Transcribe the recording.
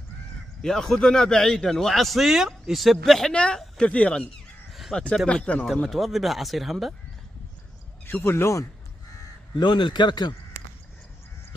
يأخذنا بعيدا، وعصير يسبحنا كثيرا. انت متوضي به عصير همبه؟ شوفوا اللون، لون الكركم.